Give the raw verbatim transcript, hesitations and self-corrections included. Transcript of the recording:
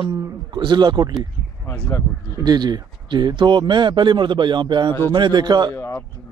ज़िला कोटली। हाँ, ज़िला कोटली। जी जी जी। तो मैं पहली मरतबा यहाँ पे आया, तो मैंने देखा। आप।